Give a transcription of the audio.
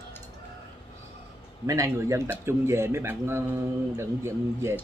Mấy nay người dân tập trung về, mấy bạn đừng về.